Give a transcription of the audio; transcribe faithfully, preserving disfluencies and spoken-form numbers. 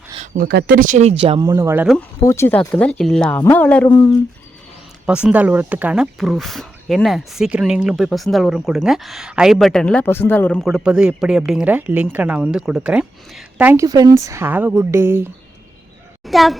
உங்கள் கத்திரி செடி ஜம்முன்னு வளரும், பூச்சி தாக்குதல் இல்லாமல் வளரும். பசுந்தாள் உரத்துக்கான ப்ரூஃப் என்ன? சீக்கிரம் நீங்களும் போய் பசுந்தாள் உரம் கொடுங்க. ஐ பட்டனில் பசுந்தாள் உரம் கொடுப்பது எப்படி அப்படிங்கிற லிங்க்கை நான் வந்து கொடுக்குறேன். Thank you friends, have a good day.